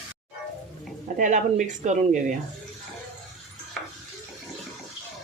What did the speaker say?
आता ह्याला आपण मिक्स करून घेऊया.